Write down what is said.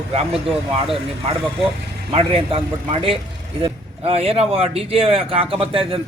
ಗ್ರಾಮದ್ದು ನೀವು ಮಾಡಬೇಕು, ಮಾಡಿರಿ ಅಂತ ಅಂದ್ಬಿಟ್ಟು ಮಾಡಿ ಇದು ಏನೋ DJ ಹಾಕೊಂಬತ್ತಾ ಇದೆ.